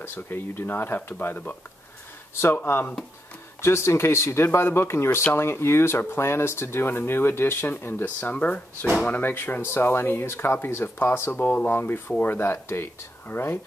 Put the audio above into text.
Okay, you do not have to buy the book. So just in case you did buy the book and you were selling it used, our plan is to do a new edition in December. So you want to make sure and sell any used copies if possible long before that date. All right?